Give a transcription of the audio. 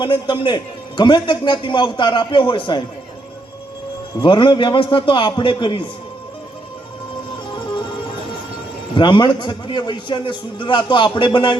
મને તમને ગમે તે જ્ઞાતિમાં અવતાર આપ્યો હોય સાહેબ, વર્ણ વ્યવસ્થા તો આપણે કરી છે. બ્રાહ્મણ, ક્ષત્રિય, વૈશ્ય અને શૂદ્ર તો આપણે બનાવ્યું.